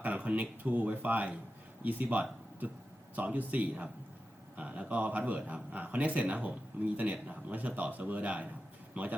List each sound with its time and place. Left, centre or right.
0.0 s speech: right